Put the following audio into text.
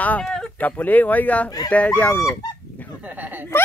Chapulín, oiga, usted es el diablo.